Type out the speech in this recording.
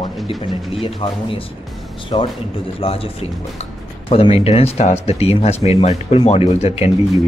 Independently yet harmoniously slot into this larger framework. For the maintenance task, the team has made multiple modules that can be used.